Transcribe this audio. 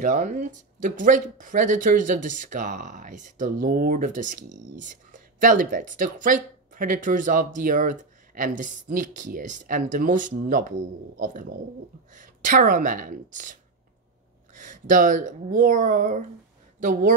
The great predators of the skies, the lord of the skis. Velivets, the great predators of the earth, and the sneakiest and the most noble of them all. Teramants, the war.